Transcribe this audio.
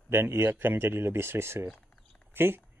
Dan ia akan menjadi lebih selesa. Okey.